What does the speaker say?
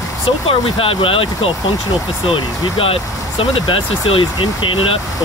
So far, we've had what I like to call functional facilities. We've got some of the best facilities in Canada.